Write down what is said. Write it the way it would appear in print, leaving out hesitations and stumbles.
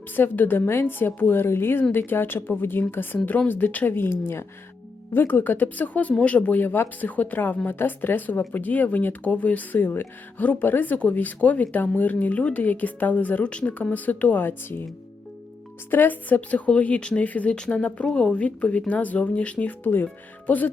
Псевдодеменція, пуерилізм, дитяча поведінка, синдром здичавіння. Викликати психоз може бойова психотравма та стресова подія виняткової сили, група ризику – військові та мирні люди, які стали заручниками ситуації. Стрес – це психологічна і фізична напруга у відповідь на зовнішній вплив.